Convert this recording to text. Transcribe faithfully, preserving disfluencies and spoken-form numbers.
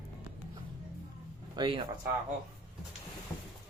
Ay, nakasako.